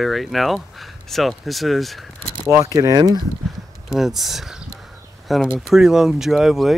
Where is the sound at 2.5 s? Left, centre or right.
Right.